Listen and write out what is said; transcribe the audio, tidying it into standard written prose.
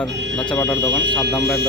লাচ্চা butter দোকান, সাদ্দাম ভাইয়ের।